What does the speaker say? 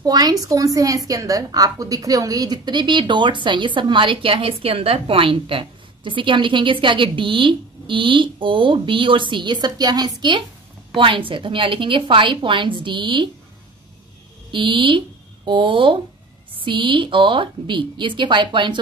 Points कौन से हैं इसके अंदर आपको दिख रहे होंगे, ये जितने भी डॉट्स हैं ये सब हमारे क्या है इसके अंदर पॉइंट है। जैसे कि हम लिखेंगे इसके आगे D, E, O, B और सी, ये सब क्या है इसके पॉइंट्स है। तो हम यहाँ लिखेंगे 5 points D, E, O, C और बी, ये इसके 5 पॉइंट्स।